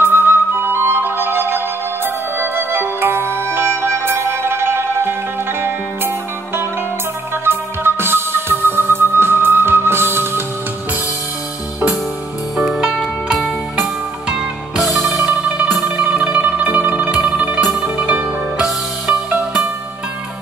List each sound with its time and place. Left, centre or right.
0.0 s flute: right
2.3 s music: right
12.5 s music: centre
15.4 s music: centre
16.0 s zither: centre
17.6 s music: centre